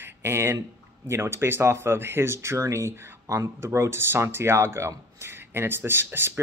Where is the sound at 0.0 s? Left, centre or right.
Right.